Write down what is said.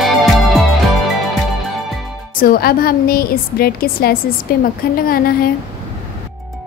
सो अब हमने इस ब्रेड के स्लाइसेस पे मक्खन लगाना है।